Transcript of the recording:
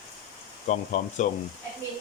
กล่องพร้อมส่ง แอดมิน